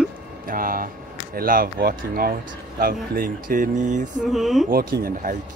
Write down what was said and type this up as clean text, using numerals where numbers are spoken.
I love working out, love playing tennis, walking and hiking.